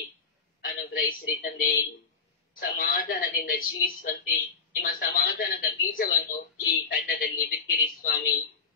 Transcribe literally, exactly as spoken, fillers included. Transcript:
ಅನುಗ್ರಹಿಸಿರಿ ತಂದೆ. ಸಮಾಧಾನದಿಂದ ಜೀವಿಸುವಂತೆ ನಿಮ್ಮ ಸಮಾಧಾನದ ಬೀಜವನ್ನು ಈ ತಂಡದಲ್ಲಿ ಬಿತ್ತಿರಿ ಸ್ವಾಮಿ.